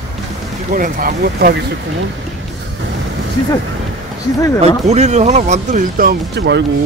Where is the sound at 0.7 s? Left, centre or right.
Right.